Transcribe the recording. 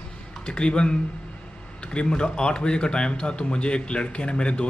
तकरीबन 8 बजे का टाइम था, तो मुझे एक लड़के ने, मेरे दोस्त।